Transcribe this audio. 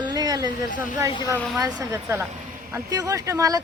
निघाले जर समजा की बाबा माझ्या संगत चला, आणि ती गोष्ट मला.